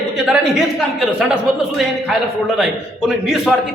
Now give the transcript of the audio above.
गुत्तेदारांनी हेच काम केलं, संडासमधलं सुद्धा यांनी खायला सोडलं नाही, पण निस्वार्थी.